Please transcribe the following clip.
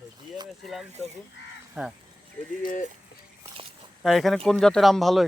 DMA ছিলাম তখন। হ্যাঁ। ওইদিকে। হ্যাঁ, এখানে কোন জাতের আম ভালো?